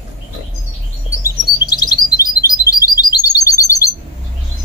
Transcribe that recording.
(no speech)